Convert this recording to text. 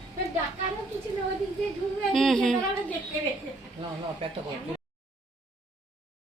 ডাকারও কিছু না, ওদিক দিয়ে ঢুকবে, এদিক দিয়ে বেরাবে, দেখতে পেয়ে। না না, প্যাকটা করো।